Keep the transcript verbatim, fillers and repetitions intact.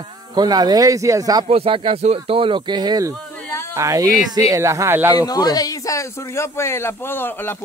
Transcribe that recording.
Con la Daisy, el sapo saca su, todo lo que es él. Ahí sí, el ajá, el lado oscuro. No, de ahí surgió pues el apodo, la